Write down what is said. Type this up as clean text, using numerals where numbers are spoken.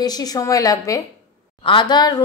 বেশি সময় লাগবে। আদা।